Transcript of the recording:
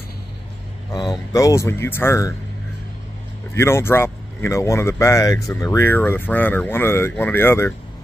Those, when you turn, if you don't drop, you know, one of the bags in the rear or the front or one or the other,